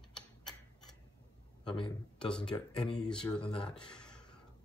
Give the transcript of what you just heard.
I mean, it doesn't get any easier than that.